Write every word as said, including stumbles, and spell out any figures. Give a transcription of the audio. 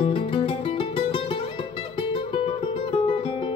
(no speech)